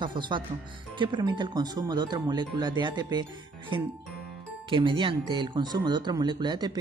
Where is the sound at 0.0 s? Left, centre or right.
Centre.